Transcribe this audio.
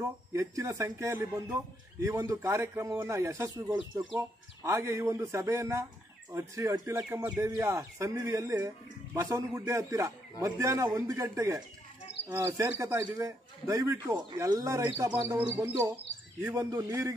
ಹೆಚ್ಚಿನ ಸಂಖ್ಯೆಯಲ್ಲಿ ಬಂದು ಈ ಒಂದು ಕಾರ್ಯಕ್ರಮವನ್ನು ಯಶಸ್ವಿಗೊಳಿಸಬೇಕು. ಹಾಗೆ ಈ ಒಂದು ಸಭೆಯನ್ನು ಶ್ರೀ ಹಟ್ಟಿಲಕ್ಕಮ್ಮ ದೇವಿಯ ಸನ್ನಿಧಿಯಲ್ಲಿ ಬಸವನಗುಡ್ಡೆ ಹತ್ತಿರ ಮಧ್ಯಾಹ್ನ 1 ಗಂಟೆಗೆ ಸೇರ್ಕೊತಾ ಇದ್ದೀವಿ. ದಯವಿಟ್ಟು ಎಲ್ಲ ರೈತ ಬಾಂಧವರು ಬಂದು ಈ ಒಂದು ನೀರಿಗೆ.